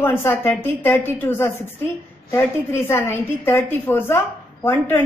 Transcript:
Ones are 30, 30 twos are 60, 30 threes are 90, 30 fours are 120.